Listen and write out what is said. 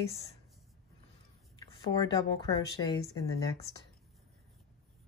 4 double crochets in the next.